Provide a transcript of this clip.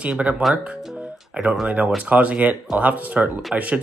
15-minute mark. I don't really know what's causing it. I should